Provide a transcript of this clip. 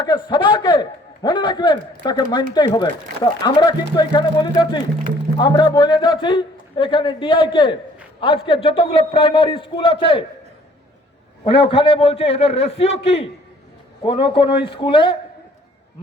তাকে সবাইকে মনে রাখবেন, তাকে মানতেই হবে। তো আমরা কিন্তু এখানে বলে যাচ্ছি, আমরা বলে যাচ্ছি এখানে ডিআইকে আজকে যতগুলো প্রাইমারি স্কুল আছে, মানে ওখানে বলছে এদের রেশিও কি, কোন কোন স্কুলে।